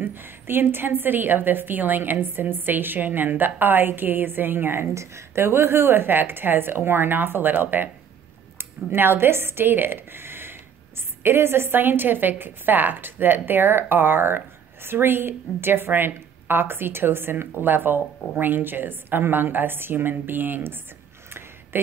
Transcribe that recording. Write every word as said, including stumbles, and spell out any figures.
The intensity of the feeling and sensation and the eye gazing and the woohoo effect has worn off a little bit. Now, this stated, it is a scientific fact that there are three different oxytocin level ranges among us human beings. The